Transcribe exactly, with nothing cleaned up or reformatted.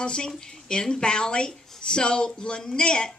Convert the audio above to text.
Housing in the valley. So Lynette.